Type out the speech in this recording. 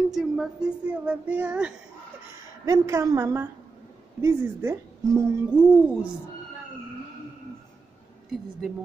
Team Mafisi over there. Then come, Mama. This is the mongoose. This is the